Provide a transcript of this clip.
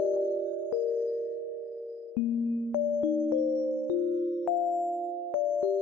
(no speech)